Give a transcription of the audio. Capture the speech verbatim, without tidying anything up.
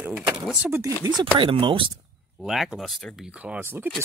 What's up with these? These are probably the most lackluster because look at this.